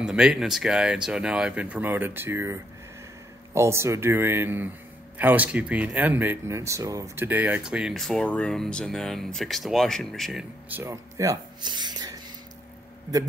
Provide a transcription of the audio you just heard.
The maintenance guy, and so now I've been promoted to also doing housekeeping and maintenance. So today I cleaned 4 rooms and then fixed the washing machine. So yeah. The